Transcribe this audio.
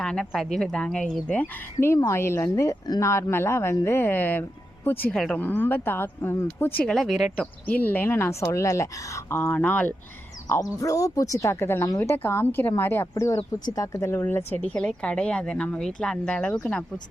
பதிவு தாங்க இது. நீம் ஆயில் வந்து நார்மலாக வந்து பூச்சிகள் ரொம்ப பூச்சிகளை விரட்டும், இல்லைன்னு நான் சொல்லலை. ஆனால் அவ்வளோ பூச்சி தாக்குதல் நம்ம வீட்டை காமிக்கிற மாதிரி அப்படி ஒரு பூச்சி தாக்குதல் உள்ள செடிகளே கிடையாது நம்ம வீட்டில். அந்த அளவுக்கு நான் பூச்சி